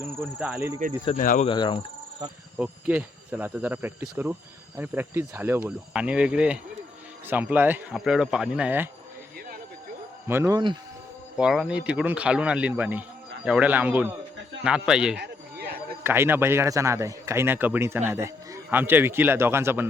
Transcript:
अजून कोण इथं आलेली काही दिसत नाही. हा बघा ग्राउंड. ओके, चला आता जरा प्रॅक्टिस करू आणि प्रॅक्टिस झाल्यावर बोलू. पाणी वगैरे संपलं आहे, आपल्याकडं पाणी नाही आहे, म्हणून पोरांनी तिकडून खालून आणली ना पाणी एवढ्या लांबून. नाद पाहिजे. काही ना बैलगाड्याचा नाद आहे, काही ना कबड्डीचा नाद आहे. आमच्या विकीला दोघांचा पण.